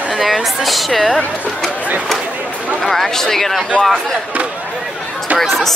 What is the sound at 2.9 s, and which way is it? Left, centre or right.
Speech, centre.